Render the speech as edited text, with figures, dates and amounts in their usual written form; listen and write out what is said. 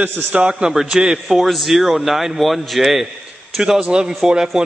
This is stock number J4091J. 2011 Ford F-1.